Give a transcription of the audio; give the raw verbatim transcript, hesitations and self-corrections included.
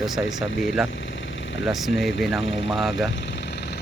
Sa Isabela, alas nuwebe ng umaga.